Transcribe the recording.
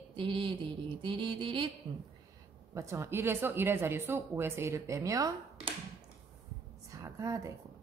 디리 디리 디리 디리. 마찬가지 1에서 1의 자릿수 5에서 1을 빼면 4가 되고.